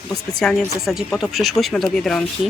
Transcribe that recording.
Bo specjalnie w zasadzie po to przyszłyśmy do Biedronki.